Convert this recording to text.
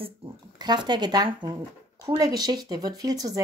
Kraft der Gedanken. Coole Geschichte, wird viel zu selten.